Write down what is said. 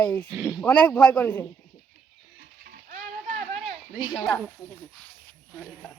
অনেক ভয় করেছে। দেখি কেমন।